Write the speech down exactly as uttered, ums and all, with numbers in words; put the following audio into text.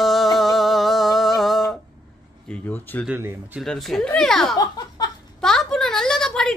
ஐயோ, சில்ட்ரன் இல்லையம்மா, சில்ட்ரன் இருக்கு. சில்லறையா? பாப்பு, நான் நல்லா தான் பாடிட்டு.